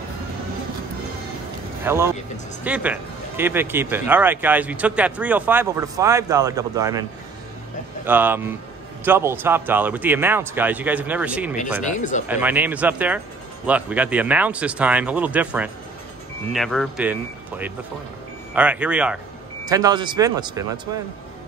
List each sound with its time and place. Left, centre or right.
1.9 s a man's voice: centre
11.8 s speech: left
12.3 s a man's voice: centre